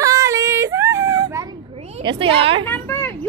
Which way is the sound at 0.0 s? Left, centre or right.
Centre.